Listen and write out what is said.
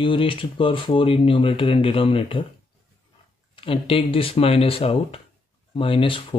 U raised to the power 4 in numerator and denominator, and take this minus out, minus 4.